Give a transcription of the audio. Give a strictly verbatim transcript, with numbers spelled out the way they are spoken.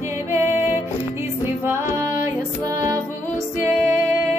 Небе, изливая славу здесь.